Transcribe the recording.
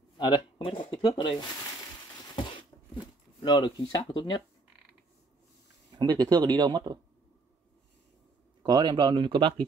À đây, không biết có cái thước ở đây, đo được chính xác là tốt nhất. Không biết cái thước đi đâu mất rồi. Có em đo luôn cho các bác.